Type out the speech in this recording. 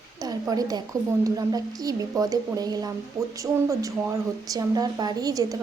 তারপরে দেখো বন্ধুরা, আমরা কি বিপদে পড়ে গেলাম। প্রচণ্ড ঝড় হচ্ছে, আমরা আর বাড়িই যেতে।